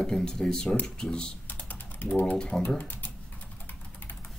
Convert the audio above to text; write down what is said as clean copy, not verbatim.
Type in today's search, which is world hunger.